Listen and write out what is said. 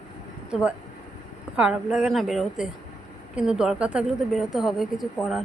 তো খারাপ লাগে না বেরোতে, কিন্তু দরকার থাকলে তো বেরোতে হবে, কিছু করার।